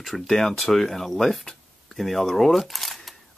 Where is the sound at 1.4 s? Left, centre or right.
Left.